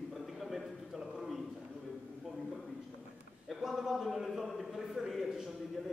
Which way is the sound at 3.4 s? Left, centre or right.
Centre.